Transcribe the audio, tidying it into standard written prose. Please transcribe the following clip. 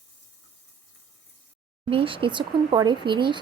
বেশ কিছুক্ষণ পরে ফিরে।